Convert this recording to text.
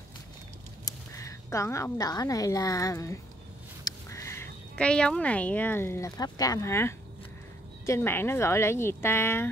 Còn ông đỏ này là cái giống này là Pháp cam hả? Trên mạng nó gọi là gì ta?